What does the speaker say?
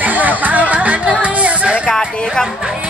บรรยากาศดีครับ